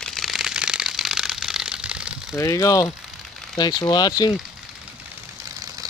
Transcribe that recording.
There you go. Thanks for watching.